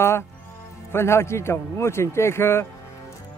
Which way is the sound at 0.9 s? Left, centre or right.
Left.